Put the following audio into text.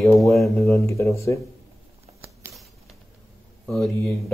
दिया हुआ है अमेज़न की तरफ से। और ये।